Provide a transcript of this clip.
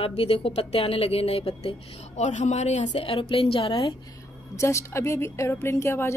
आप भी देखो पत्ते आने लगे, नए पत्ते। और हमारे यहाँ से एरोप्लेन जा रहा है, जस्ट अभी अभी एरोप्लेन की आवाज़।